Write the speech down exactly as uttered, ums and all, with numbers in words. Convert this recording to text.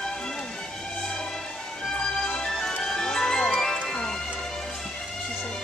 No. Oh. She said.